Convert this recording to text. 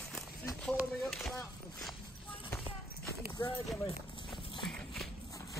She's pulling me up the mountain. She's dragging me.